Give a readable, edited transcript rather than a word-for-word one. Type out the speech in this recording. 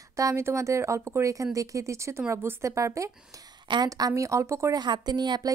তো আমি তোমাদের অল্প করে এখানে দেখিয়ে দিচ্ছি, তোমরা বুঝতে পারবে। অ্যান্ড আমি অল্প করে হাতে নিয়ে অ্যাপ্লাই।